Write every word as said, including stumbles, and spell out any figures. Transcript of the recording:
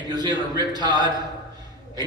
You was in a riptide, and